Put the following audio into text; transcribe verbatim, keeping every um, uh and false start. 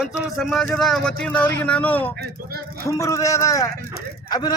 ಚಂಚಲ ಸಮಾಜದ ವತಿಯಿಂದ ಅವರಿಗೆ ನಾನು ತುಂಬ ಹೃದಯದ ಅಭಿನಂದನೆ.